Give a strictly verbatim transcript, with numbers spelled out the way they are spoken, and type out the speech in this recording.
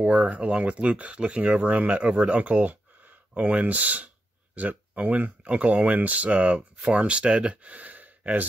Along with Luke looking over him at, over at Uncle Owen's, is it Owen? Uncle Owen's uh, farmstead as